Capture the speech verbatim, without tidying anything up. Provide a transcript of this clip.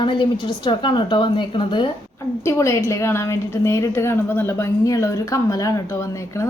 Limited സ്റ്റോക്കാണ് കേട്ടോ വന്നേക്കണത്. അടിപൊളിയായിട്ടില്ലേ കാണാൻ വേണ്ടിയിട്ട്? നേരിട്ട് കാണുമ്പോൾ നല്ല ഭംഗിയുള്ള ഒരു കമ്മലാണ് കേട്ടോ വന്നേക്കണത്.